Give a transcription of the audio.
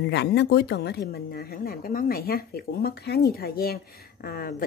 Rảnh nó cuối tuần thì mình hẳn làm cái món này ha, thì cũng mất khá nhiều thời gian.